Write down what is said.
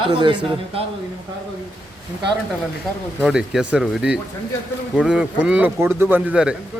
ಹೆಸರು? ನೋಡಿ, ಕೆಸರು ಇಡೀ ಕುಡಿದು, ಫುಲ್ ಕುಡಿದು ಬಂದಿದ್ದಾರೆ.